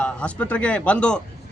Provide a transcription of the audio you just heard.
ಆಸ್ಪತ್ರೆಗೆ ಬಂದು.